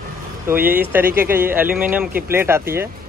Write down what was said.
तो ये इस तरीके के ये एल्यूमिनियम की प्लेट आती है।